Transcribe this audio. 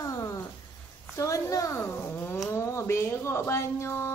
Seronok. Oh, berak banyak.